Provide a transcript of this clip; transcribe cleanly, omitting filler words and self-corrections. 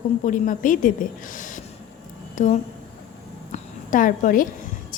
পরিমাপেই দেবে। তো তারপরে।